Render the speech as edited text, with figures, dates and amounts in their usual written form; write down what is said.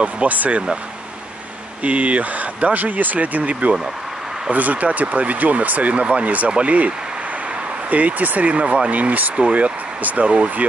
В бассейнах. И даже если один ребенок в результате проведенных соревнований заболеет, эти соревнования не стоят здоровья.